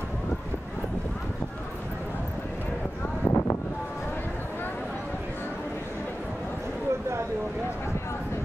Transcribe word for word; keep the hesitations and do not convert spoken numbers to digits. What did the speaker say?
(no speech)